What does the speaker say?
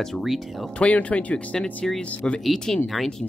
That's retail. 21-22 extended series. We have 18-19